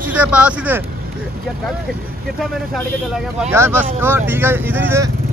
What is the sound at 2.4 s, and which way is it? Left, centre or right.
Speech, centre.